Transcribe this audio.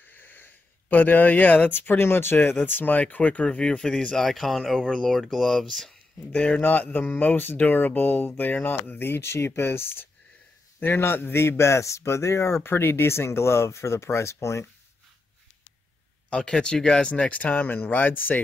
But yeah, that's pretty much it. That's my quick review for these Icon Overlord gloves. They're not the most durable. They are not the cheapest. They're not the best, but they are a pretty decent glove for the price point. I'll catch you guys next time, and ride safe.